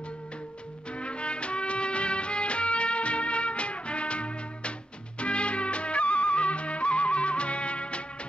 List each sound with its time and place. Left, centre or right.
0.9 s music: left